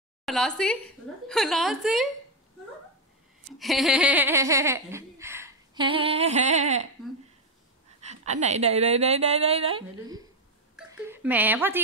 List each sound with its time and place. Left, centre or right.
0.2 s a woman's voice: centre
3.5 s giggle: centre
8.0 s giggle: centre
10.9 s speech: centre